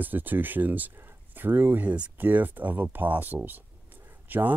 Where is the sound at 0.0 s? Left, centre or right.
Right.